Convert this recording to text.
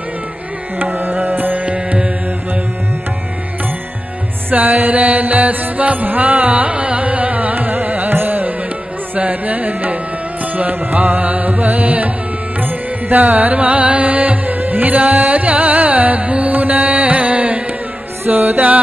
सरल स्वभाव, सरल स्वभाव, धर्म धीरज गुण।